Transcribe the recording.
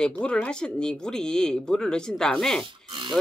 물을 넣으신 다음에.